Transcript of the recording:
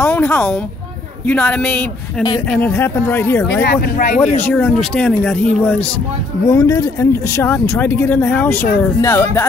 Own home. You know what I mean? And it happened right here, right? It happened right here. What is your understanding, that he was wounded and shot and tried to get in the house, or? No, the